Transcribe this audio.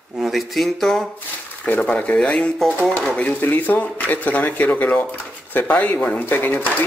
Uno distinto, pero para que veáis un poco lo que yo utilizo, esto también quiero que lo sepáis. Bueno, un pequeño truquillo.